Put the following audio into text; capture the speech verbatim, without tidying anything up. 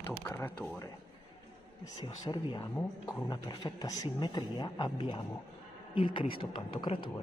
Pantocratore. Se osserviamo con una perfetta simmetria abbiamo il Cristo Pantocratore.